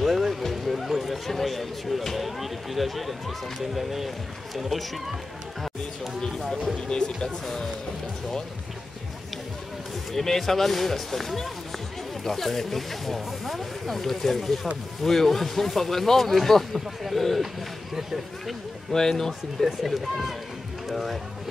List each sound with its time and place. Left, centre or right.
0.0 s music: centre
0.4 s a sound: centre
1.2 s speech: centre
6.9 s speech: centre
7.4 s speech: centre
10.1 s speech: centre
18.9 s speech: centre
19.6 s speech: centre
20.9 s speech: centre